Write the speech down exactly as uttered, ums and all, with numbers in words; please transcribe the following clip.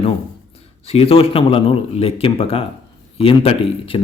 శీతోష్ణములను లెక్కింపక ఇంతటి చిన్న.